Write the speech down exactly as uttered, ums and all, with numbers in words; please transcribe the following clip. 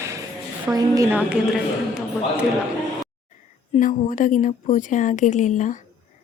Fine ಗೀನ್ ಹಾಕಿದ್ರೆ ಅಂತ ಗೊತ್ತಿಲ್ಲ. ನಾವು ಹೋದಾಗಿನ ಪೂಜೆ ಆಗಿರಲಿಲ್ಲ.